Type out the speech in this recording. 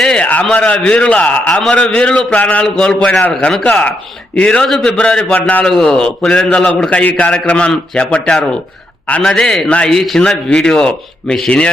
అమర వీరులు ప్రాణాలు కోల్పోయినారు కనుక ఈరోజు ఫిబ్రవరి 14 పులివెందుల్లో కూడా ఈ కార్యక్రమం చేపట్టారు అన్నదే నా ఈ చిన్న వీడియో. మీ సీనియర్.